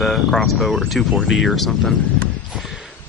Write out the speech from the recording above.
Crossbow or 2,4-D or something.